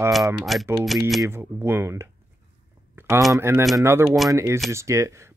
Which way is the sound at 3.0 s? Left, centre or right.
Right.